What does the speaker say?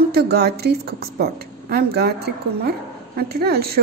Welcome to Gayathri's Cookspot. I am Gayathri Kumar and today I'll show